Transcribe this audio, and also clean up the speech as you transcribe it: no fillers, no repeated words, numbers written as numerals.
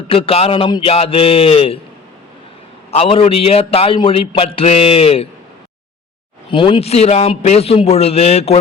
காரணம் யாது? அவருடைய தாய்மொழி பற்று. முன்சிராம் பேசும் பொழுது.